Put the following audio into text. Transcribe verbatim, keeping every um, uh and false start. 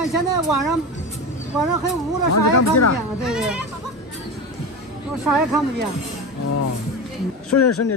现在晚上晚上很雾了，啥也看不见。对对，我啥也看不见。哦，首先是你。